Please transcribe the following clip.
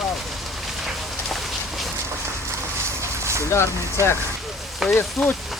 Столярний цех. То є суть.